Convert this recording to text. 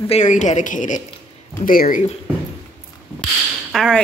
Very dedicated. Very. All right.